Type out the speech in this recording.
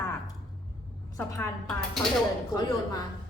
สะพานปลา เขาโยน ที่เจริญกรุง เขาโยนมา